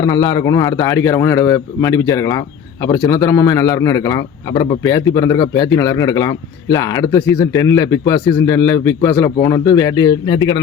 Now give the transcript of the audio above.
நல்லா இருக்கணும், அடுத்த ஆடிக்காரவங்க மடி பிச்சை எடுக்கலாம். அப்புறம் சின்னத்தரமே நல்லா இருக்குன்னு எடுக்கலாம். அப்புறம் இப்போ பேத்தி பிறந்திருக்கா, பேத்தி நல்லா இருக்குன்னு எடுக்கலாம். இல்லை அடுத்த season 10ல் Bigg Boss season 10ல் big பாஸில் போகணுன்ட்டு வேட்டி நேர்த்திக்கடன்.